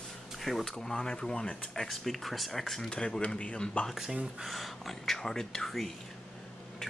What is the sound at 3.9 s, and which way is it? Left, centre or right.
Speech, centre.